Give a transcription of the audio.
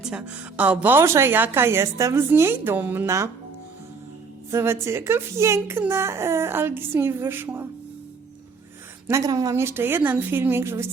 O Boże, jaka jestem z niej dumna. Zobaczcie, jaka piękna Algis mi wyszła. Nagram Wam jeszcze jeden filmik, żebyście